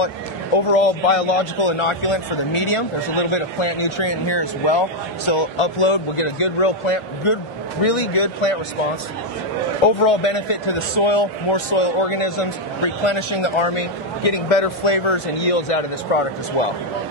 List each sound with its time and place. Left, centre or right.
0.7 s a man's voice: left
9.8 s a man's voice: left